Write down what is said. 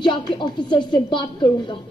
जाके ऑफिसर से बात करूंगा।